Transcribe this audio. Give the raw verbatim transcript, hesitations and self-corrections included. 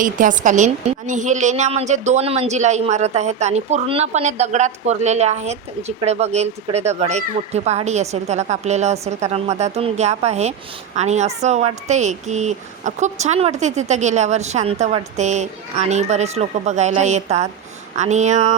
इतिहासकालीन. आणि हे लेण्या म्हणजे दोन मंजिला इमारत आहेत आणि पूर्णपणे दगडात कोरलेल्या आहेत. जिकडे बघेल तिकडे दगड. एक मोठी पहाडी असेल, त्याला कापलेलं असेल, कारण मधातून गॅप आहे. आणि असं वाटते की खूप छान वाटते तिथं गेल्यावर, शांत वाटते आणि बरेच लोक बघायला येतात आणि.